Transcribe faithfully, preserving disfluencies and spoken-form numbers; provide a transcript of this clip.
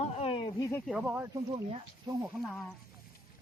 เอ้ยพี่เสื้อเขียวบอกว่าช่วงช่วงเนี้ยช่วงหัวข้างนา